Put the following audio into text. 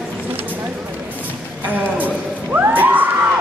L.